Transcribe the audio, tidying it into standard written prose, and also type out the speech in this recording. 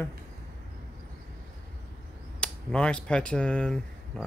Nice pattern.